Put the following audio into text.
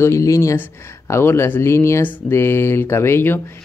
Doy líneas, hago las líneas del cabello.